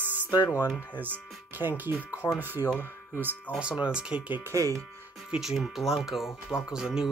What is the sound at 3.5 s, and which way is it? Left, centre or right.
Speech, centre.